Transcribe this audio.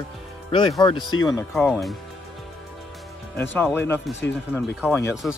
Really hard to see when they're calling. And it's not late enough in the season for them to be calling yet, so this